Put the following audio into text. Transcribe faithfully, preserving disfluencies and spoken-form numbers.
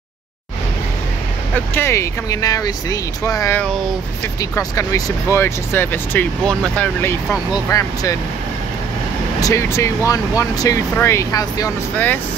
Okay, coming in now is the twelve fifty Cross Country Super Voyager service to Bournemouth only from Wolverhampton. two two one one two three has the honours for this.